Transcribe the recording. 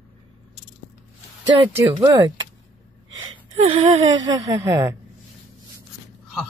Datu, look. Ha ha ha ha ha.